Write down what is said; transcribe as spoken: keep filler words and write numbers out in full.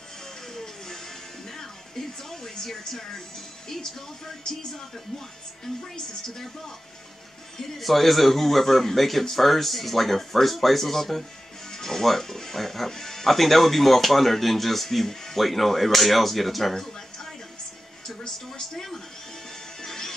Now, it's always your turn. Each golfer tees off at once and races to their ball. Hit it So is it whoever make it first is like in first place or something? Or what? Like, how, I think that would be more funner than just be waiting on everybody else get a turn. Collect items to restore stamina.